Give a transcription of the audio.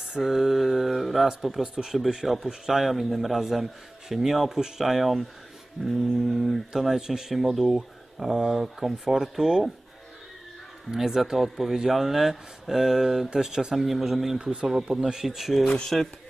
Raz po prostu szyby się opuszczają, innym razem się nie opuszczają. To najczęściej moduł komfortu jest za to odpowiedzialny. Też czasami nie możemy impulsowo podnosić szyb.